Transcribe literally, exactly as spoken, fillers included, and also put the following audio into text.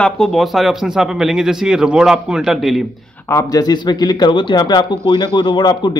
आपको बहुत सारे ऑप्शन यहाँ पे मिलेंगे, जैसे कि रिवॉर्ड आपको मिलता है डेली। आप जैसे इस पर क्लिक करोगे तो यहाँ पे आपको कोई ना कोई रिवॉर्ड आपको।